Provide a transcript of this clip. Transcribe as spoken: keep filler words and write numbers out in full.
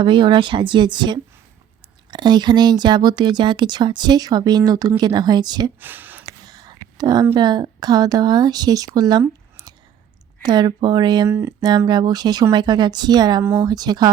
ওরা সাজিয়েছে। এখানে যাবতীয় যা কিছু আছে সবই নতুন কেনা হয়েছে। তো আমরা খাওয়া দাওয়া শেষ করলাম, তারপরে আমরা বসে সময় কাটাচ্ছি আর আম্মু হচ্ছে খাওয়া।